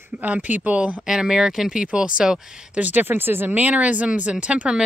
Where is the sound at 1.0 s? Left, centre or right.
Centre.